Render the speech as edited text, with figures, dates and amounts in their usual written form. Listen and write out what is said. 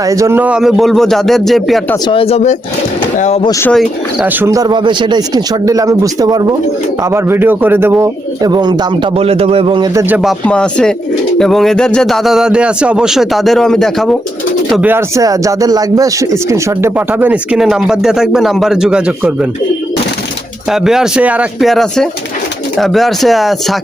এই জন্য আমি বলবো যাদের যে পেয়ারটা চয়েস হবে অবশ্যই সুন্দরভাবে সেটা স্ক্রিনশট দিলে আমি বুঝতে পারবো, আবার ভিডিও করে দেব এবং দামটা বলে দেবো। এবং এদের যে বাপ মা আছে এবং এদের যে দাদা দাদি আছে অবশ্যই তাদেরও আমি দেখাবো। তো বিয়ার্স, যাদের লাগবে স্ক্রিনশট দিয়ে পাঠাবেন, স্ক্রিনে নাম্বার দেওয়া থাকবে, নাম্বারে যোগাযোগ করবেন। বিয়ার্স, আর এক পেয়ার আছে। বিয়ার্স।